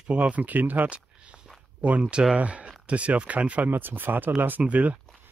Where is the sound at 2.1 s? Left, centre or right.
Right.